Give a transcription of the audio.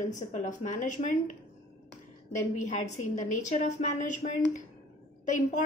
Principle of management. Then we had seen the nature of management, the importance.